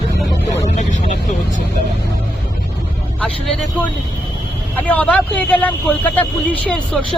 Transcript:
এখন নাকি শনাক্ত হচ্ছেন তারা। আসলে দেখুন, আমি অবাক হয়ে গেলাম কলকাতা পুলিশের সোশ্যাল।